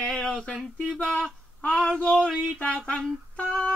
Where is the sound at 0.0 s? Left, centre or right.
Centre.